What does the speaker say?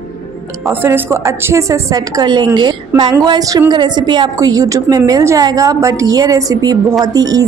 और फिर इसको अच्छे से सेट कर लेंगे। Mango ice cream का रेसिपी आपको यूट्यूब में मिल जाएगा, बट ये रेसिपी बहुत ही।